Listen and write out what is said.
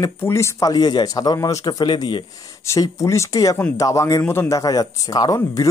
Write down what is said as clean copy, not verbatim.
Police পালিয়ে যায় সাধারণ মানুষকে ফেলে দিয়ে, সেই পুলিশকেই এখন দাবাংয়ের মতন দেখা যাচ্ছে। কারণ।